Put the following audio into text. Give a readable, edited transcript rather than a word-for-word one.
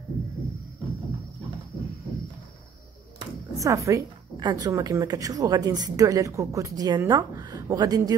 صافي هانتوما كما كتشوفوا غادي نسدو على الكوكوت ديالنا وغادي نديرو.